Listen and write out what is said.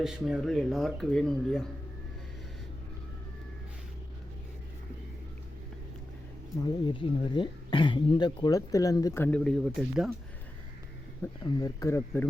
மகாலட்சுமி அருள் எல்லாருக்கும் வேணும் இல்லையா? மழை ஏற்றின்னு வருது. இந்த குளத்துலேருந்து கண்டுபிடிக்கப்பட்டது தான் அங்கே இருக்கிற பெரும்.